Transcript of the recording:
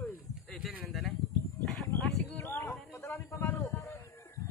Eh, din, nanda na. Siguro. Padala mi pamalo.